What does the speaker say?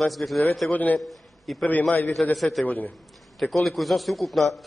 2009. godine i 1. maj 2010. godine, te koliko iznosi ukupna